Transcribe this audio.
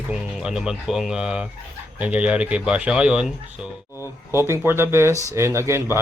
Kung ano man po ang nangyayari kay Basha ngayon. So, hoping for the best and again,